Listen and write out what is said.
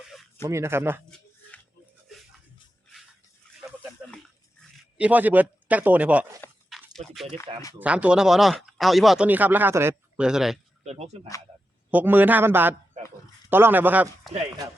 บ่มีนะครับเนาะ รับประกันตำหนิ อีพ่อสิเปิดจักตัวเนี่ยพ่อ ก็สิเปิดได้สามตัว สามตัวนะพ่อเนาะเอาอีพ่อตัวนี้ครับราคาเท่าไหร่เปิดเท่าไหร่ เปิด65ครับ 65,000 บาท ครับผม ต่อรองได้บ่ครับ ได้ครับ